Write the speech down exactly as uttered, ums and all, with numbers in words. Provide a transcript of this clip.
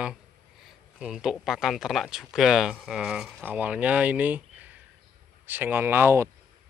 Untuk pakan ternak juga. Nah, awalnya ini sengon laut.